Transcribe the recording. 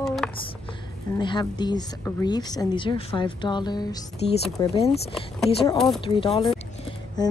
And they have these wreaths, and these are $5. These ribbons, these are all $3. And